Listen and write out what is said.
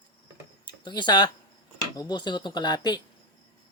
Itong isa, ubusin ko itong kalahati.